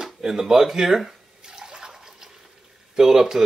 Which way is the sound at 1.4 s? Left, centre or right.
Centre.